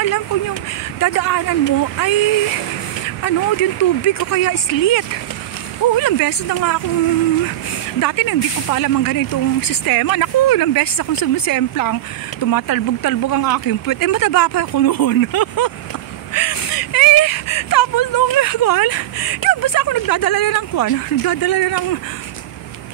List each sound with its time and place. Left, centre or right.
0.9 s speech: left
8.0 s speech: left